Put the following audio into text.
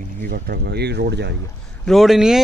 ये रोड जा रही है, रोड नहीं है।